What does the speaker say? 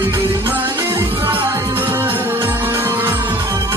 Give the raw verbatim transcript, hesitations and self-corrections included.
माहेरी.